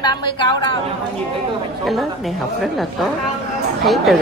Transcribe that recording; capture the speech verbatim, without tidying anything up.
ba mươi câu đâu. Cái lớp này học rất là tốt, thấy từ.